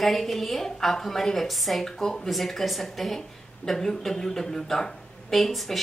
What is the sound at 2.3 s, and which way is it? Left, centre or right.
A woman's voice, centre.